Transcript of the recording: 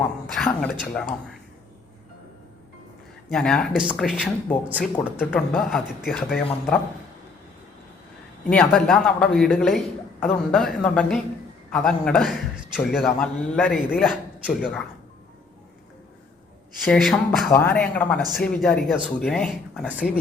മന്ത്രം അങ്ങോട്ട് ചൊല്ലണം. ഞാൻ ആ ഡിസ്ക്രിപ്ഷൻ ബോക്സിൽ കൊടുത്തിട്ടുണ്ട് ആദിത്യ ഹൃദയ മന്ത്രം. ഇനി അതല്ല, നമ്മുടെ വീടുകളിൽ അതുണ്ട് എന്നുണ്ടെങ്കിൽ അതങ്ങോട്ട് ചൊല്ലുക, നല്ല രീതിയിൽ ചൊല്ലുക. ശേഷം ഭഗവാനെ അങ്ങടെ മനസ്സിൽ വിചാരിക്കുക, സൂര്യനെ മനസ്സിൽ.